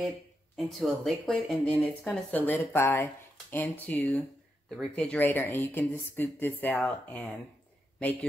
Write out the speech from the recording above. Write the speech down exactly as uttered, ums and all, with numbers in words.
Into a liquid, and then it's gonna solidify into the refrigerator, and you can just scoop this out and make your